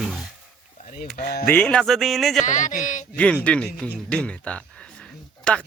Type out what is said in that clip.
আরে ভাই। দিন আছে দিন যে গিন ডিন গিন ডিন তা।